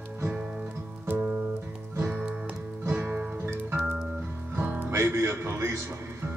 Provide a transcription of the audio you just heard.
Maybe a policeman.